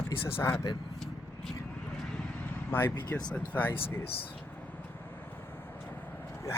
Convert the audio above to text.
Isa sa atin, my biggest advice is you